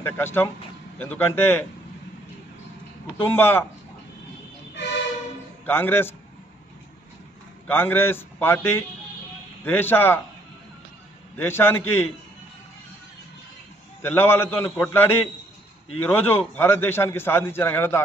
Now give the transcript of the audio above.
అంటే కష్టం. ఎందుకంటే కుటుంబ కాంగ్రెస్ పార్టీ దేశానికి తెల్లవాళ్ళతో కొట్లాడి ఈరోజు భారతదేశానికి సాధించిన ఘనత.